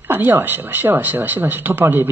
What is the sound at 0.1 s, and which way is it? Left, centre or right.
Speech, right.